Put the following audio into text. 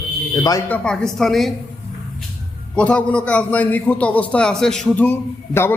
এই বাইকটা পাকিস্তানি, কোথাও কোনো কাজ নাই, নিখুঁত অবস্থায় আছে, শুধু ডাবল।